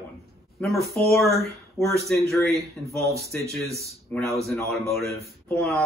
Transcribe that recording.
Number 4, worst injury involves stitches when I was in automotive. Pulling off.